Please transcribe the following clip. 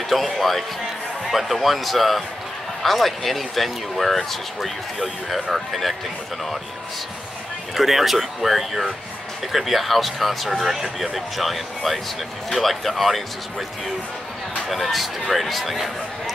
Don't like, but the ones I like any venue where it's just where you feel you are connecting with an audience. You know, Good answer. Where you're, it could be a house concert or it could be a big giant place, and if you feel like the audience is with you, then it's the greatest thing ever.